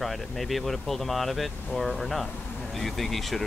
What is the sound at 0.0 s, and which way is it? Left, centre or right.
Speech, centre.